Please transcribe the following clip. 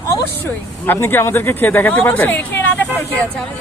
অবশ্যই। আপনি কি আমাদেরকে খেয়ে দেখাতে পারবেন? অবশ্যই, খেয়ে না দেখানোর কি আছে? আমি।